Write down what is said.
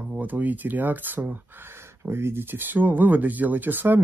Вот, вы видите реакцию, вы видите все. Выводы сделайте сами.